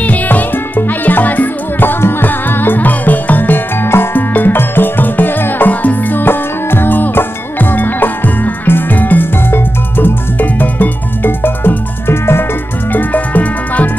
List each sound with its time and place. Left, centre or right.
0.0 s music: left
12.9 s music: left